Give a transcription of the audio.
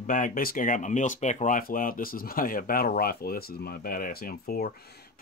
Back, basically I got my Milspec rifle out. This is my battle rifle. This is my badass M4.